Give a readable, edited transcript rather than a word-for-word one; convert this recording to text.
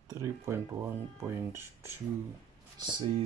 3.1.2 C.